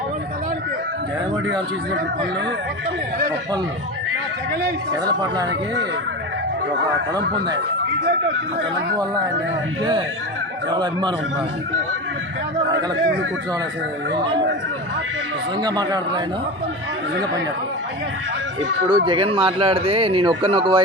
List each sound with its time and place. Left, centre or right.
4.9 s speech: centre
10.7 s speech: centre
15.6 s speech: centre
18.9 s speech: right